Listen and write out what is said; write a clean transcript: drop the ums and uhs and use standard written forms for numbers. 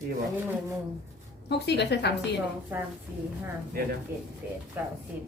สี่บ่ อันนี้10,000 64กับใส่34 สองสามสี่ห้าหก เดี๋ยว เจ็ดแปดเก้าสิบ